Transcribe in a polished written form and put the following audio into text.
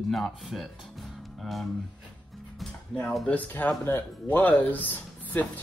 Not fit. Now this cabinet was 15.